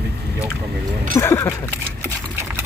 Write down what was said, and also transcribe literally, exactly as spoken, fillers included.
มีกี่ยกก็ไม่รู้นะ